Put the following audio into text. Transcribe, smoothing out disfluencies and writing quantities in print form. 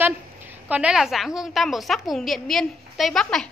Cân. Còn đây là dáng hương tam bảo sắc vùng Điện Biên Tây Bắc này.